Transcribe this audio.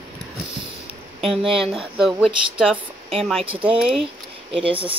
And then the Witch Stuff Am I Today? It is a